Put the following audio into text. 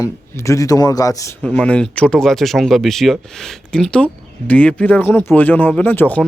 যদি তোমার গাছ মানে ছোটো গাছের সংখ্যা বেশি হয়। কিন্তু ডিএপির আর কোনো প্রয়োজন হবে না যখন।